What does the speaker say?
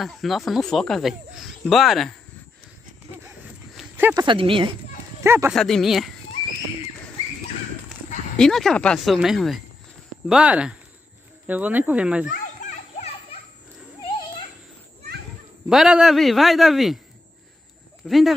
Nossa, não foca, velho. Bora! Você vai passar de mim, é? Você vai passar de mim, é? E não é que ela passou mesmo, velho. Bora! Eu vou nem correr mais. Bora, Davi! Vai, Davi! Vem, Davi.